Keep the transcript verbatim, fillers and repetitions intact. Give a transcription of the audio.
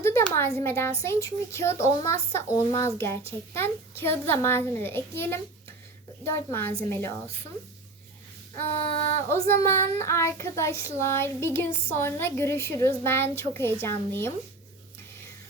Kağıdı da malzemeden sayın çünkü kağıt olmazsa olmaz gerçekten. Kağıdı da malzemede ekleyelim. Dört malzemeli olsun. Aa, o zaman arkadaşlar, bir gün sonra görüşürüz. Ben çok heyecanlıyım.